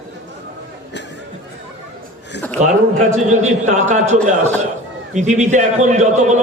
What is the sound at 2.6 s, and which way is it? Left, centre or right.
A man's voice, right.